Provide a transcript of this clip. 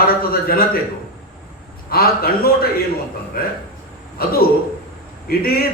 ಭಾರತದ ಜನತೆದು ಆ ಕಣ್ಣೋಟ ಏನು ಅಂತಂದರೆ, ಅದು ಇಡೀ.